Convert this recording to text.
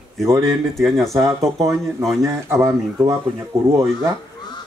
Igo rende tiga Nyasaye atokonye nonye abaminto bakonya korwa iga.